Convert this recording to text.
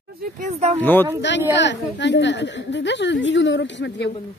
Ну вот. Данька, Данька, ты знаешь, что Диду на уроке смотрел?